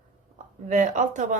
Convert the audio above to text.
Ve alt taban.